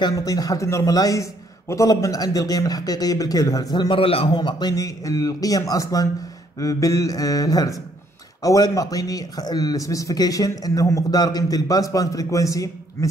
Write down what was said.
كان معطيني حاله ال normalize وطلب من عندي القيم الحقيقية بالكيلو هرتز. هالمرة لا، هو معطيني القيم أصلا بالهرتز. اولا معطيني ال specification انه مقدار قيمة ال passband frequency من.